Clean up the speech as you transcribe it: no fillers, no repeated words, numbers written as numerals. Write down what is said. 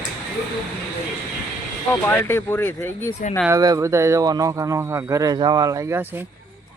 તો પાર્ટી પૂરી થઈ ગઈ છે ને હવે બધા જવા નોખા નોખા ઘરે જવા લાગ્યા છે.